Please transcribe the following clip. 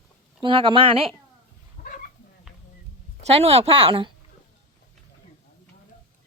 มึงหากะมานี่ ใช้หน่วยออกผ้านะ